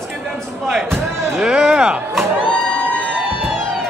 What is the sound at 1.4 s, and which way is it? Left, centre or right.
Music, centre.